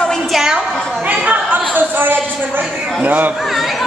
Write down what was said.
Going down and up. I'm so sorry, I just went right through your No.